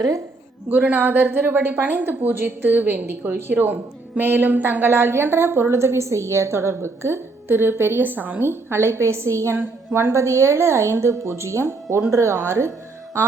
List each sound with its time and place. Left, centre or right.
0.7 s a woman's voice: right